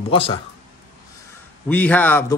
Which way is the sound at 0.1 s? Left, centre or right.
Centre.